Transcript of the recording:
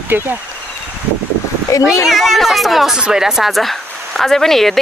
त्यो क्या। ए, मम्मीलाई कस्तो महसुस भइरहेछ आज? अझै पनि हेर्दै।